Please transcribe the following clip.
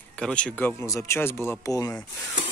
Короче, говно, запчасть была полная.